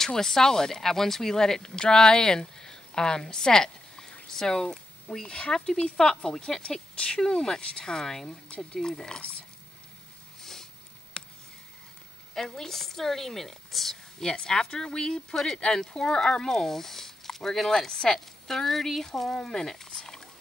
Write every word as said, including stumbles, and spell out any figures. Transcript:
To a solid once we let it dry and um, set. So we have to be thoughtful. We can't take too much time to do this. At least thirty minutes. Yes, after we put it and pour our mold, we're gonna let it set thirty whole minutes.